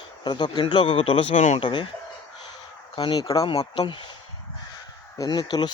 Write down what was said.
ప్రతి ఒక్క ఇంట్లో ఒక్కొక్క తులసి వనం ఉంటుంది. కానీ ఇక్కడ మొత్తం ఎన్ని తులసి.